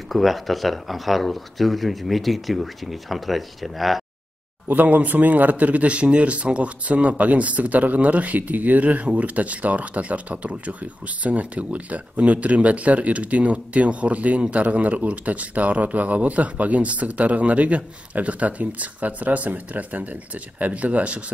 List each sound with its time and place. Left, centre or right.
0.1 s speech: centre
4.6 s speech: right